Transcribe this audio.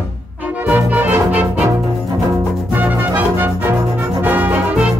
(no speech)